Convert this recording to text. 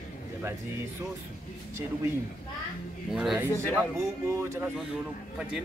But isusu chedu kuimba. Zvemabhuku takazonzoona padeni.